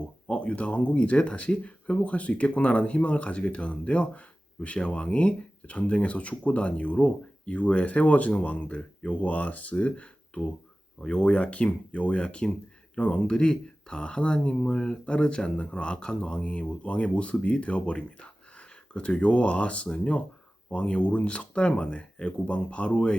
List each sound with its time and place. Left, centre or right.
0.3 s speech: left